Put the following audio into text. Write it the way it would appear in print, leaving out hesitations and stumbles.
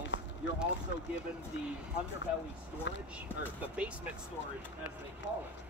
You're also given the underbelly storage, or the basement storage as they call it.